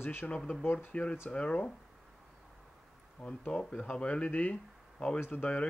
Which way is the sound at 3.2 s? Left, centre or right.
Left.